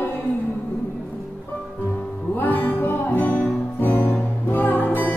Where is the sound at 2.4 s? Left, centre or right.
Left.